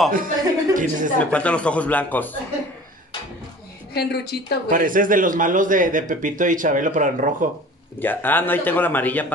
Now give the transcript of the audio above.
¿Quién es ese? Me faltan los ojos blancos. Genruchito, güey. Pareces de los malos de Pepito y Chabelo, pero en rojo. Ya. Ah, no, ahí tengo la amarilla.